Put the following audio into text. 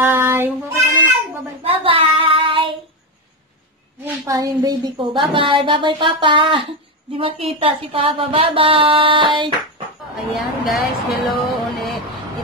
Bye-bye. Bye-bye. Bye-bye. Ayan pa yung baby ko. Bye-bye. Bye-bye, Papa. Di makita si Papa. Bye-bye. Ayan, guys. Hello ulit.